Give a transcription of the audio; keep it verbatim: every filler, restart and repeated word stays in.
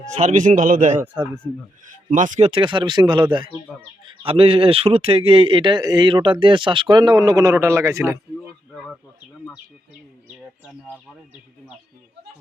Servicing ভালো দেয়? Servicing ভালো। মাস্কিওর থেকে সার্ভিসিং ভালো দেয়? খুব ভালো। আপনি এ, শুরু থেকে কি এটা এই রোটার দিয়ে চাষ করেন না অন্য কোনো রোটার লাগাইছিলেন? মাস্কিও ব্যবহার করছিলাম, মাস্কিও থেকে এই একটা নেওয়ার পরে দেখি যে মাস্কিও।